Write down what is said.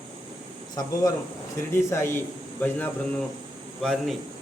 సబ్బవరం షిరిడి సాయి భజనా బృందం వారిని.